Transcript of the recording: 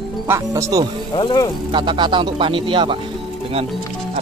Pak Restu, Halo. Kata-kata untuk panitia, Pak, dengan